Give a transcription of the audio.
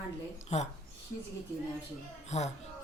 आणलंय. हीच घेते मी औषध. हां.